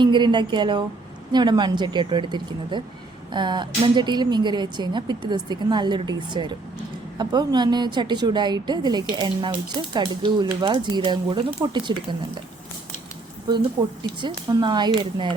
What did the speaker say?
മീൻകറി ഉണ്ടാക്കിയാലോ? ഞാൻ ഇവിടെ മൺചട്ടി കേട്ടോ എടുത്തിരിക്കുന്നത്. മൺചട്ടിയിൽ മീൻകറി വെച്ച് കഴിഞ്ഞാൽ പിറ്റേ ദിവസത്തേക്ക് നല്ലൊരു ടേസ്റ്റ് വരും. അപ്പോൾ ഞാൻ ചട്ടി ചൂടായിട്ട് ഇതിലേക്ക് എണ്ണ ഒഴിച്ച് കടുക്, ഉലുവ, ജീരകം കൂടെ ഒന്ന് പൊട്ടിച്ചെടുക്കുന്നുണ്ട്. അപ്പോൾ ഇതൊന്ന് പൊട്ടിച്ച് ഒന്നായി വരുന്നേരം.